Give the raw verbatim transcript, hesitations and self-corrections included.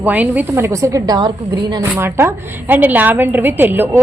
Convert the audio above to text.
Wine with మనకి వచ్చరికి dark green అనమాట. And lavender with yellow.